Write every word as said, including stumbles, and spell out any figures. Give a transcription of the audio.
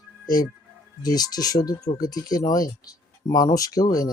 এই বৃষ্টি শুধু প্রকৃতিকে নয়, মানুষকেও এনে।